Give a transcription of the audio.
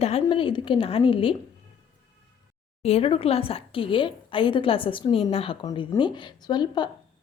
ಇದಾದಮೇಲೆ ಇದಕ್ಕೆ ನಾನಿಲ್ಲಿ 2 ಗ್ಲಾಸ್ ಅಕ್ಕಿಗೆ 5 ಗ್ಲಾಸಷ್ಟು ನೀರನ್ನ ಹಾಕ್ಕೊಂಡಿದ್ದೀನಿ. ಸ್ವಲ್ಪ.